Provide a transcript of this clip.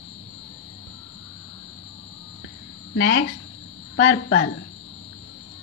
Next, purple.